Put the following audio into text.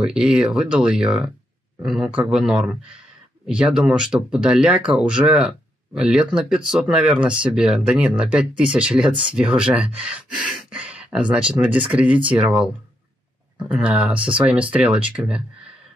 И выдал ее, ну, как бы норм. Я думаю, что Подоляка уже лет на 500, наверное, себе, да нет, на 5000 лет себе уже, значит, надискредитировал со своими стрелочками.